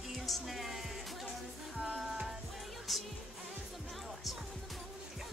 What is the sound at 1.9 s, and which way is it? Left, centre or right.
Music, centre.